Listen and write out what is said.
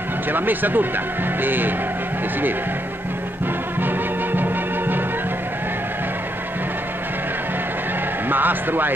Ce l'ha messa tutta e si vede. Ma Astro è